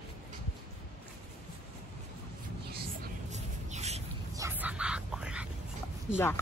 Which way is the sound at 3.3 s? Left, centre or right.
Centre.